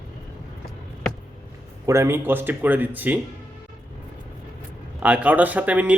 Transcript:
করে আমি কস্টিপ করে দিচ্ছি। আর কারোটার সাথে আমি।